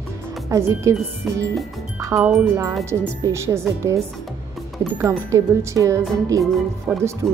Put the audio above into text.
As you can see how large and spacious it is, with comfortable chairs and tables for the students.